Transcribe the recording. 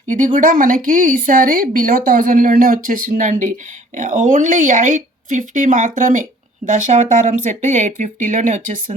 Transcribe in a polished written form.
ఇది కూడా మనకి ఈసారి బిలో 1000లోనే వచ్చేసిందండి. ఓన్లీ 850 మాత్రమే. దశావతారం సెట్ 850లోనే వచ్చేస్తుంది.